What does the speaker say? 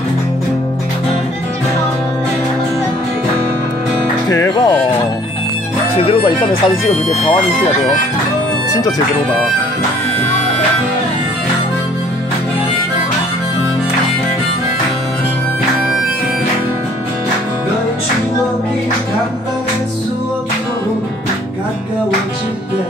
대박. 제대로다. 이따 내 사진 찍어줄게. 가만히 있어야 돼요. 진짜 제대로다. 너의 추억이 감당할 수 없도록 가까워질 때.